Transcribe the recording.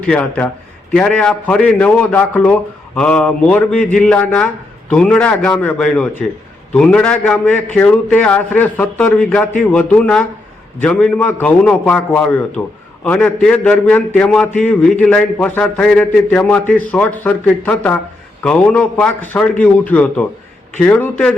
ઉઠ્યા હતા. ત્યારે આ ફરી નવો દાખલો મોરબી જિલ્લાના ધુનડા ગામે બન્યો છે. ધુનડા ગામે ખેડૂતે આશરે 17 વીઘાથી વધુના જમીનમાં ઘઉંનો પાક વાવ્યો હતો અને તે દરમિયાન તેમાંથી વીજ લાઇન પસાર થઈ રહી હતી, તેમાંથી શોર્ટ સર્કિટ થતાં ઘઉંનો પાક સળગી ઉઠ્યો હતો. ખેડૂતે